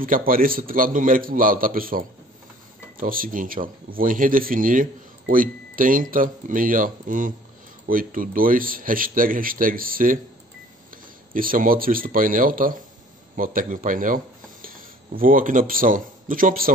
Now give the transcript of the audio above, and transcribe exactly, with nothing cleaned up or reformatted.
Que apareça teclado numérico do lado, tá, pessoal? Então é o seguinte, ó, vou em redefinir oito zero seis um oito dois, hashtag, hashtag C. Esse é o modo de serviço do painel, tá? Modo técnico do painel. Vou aqui na opção, última opção.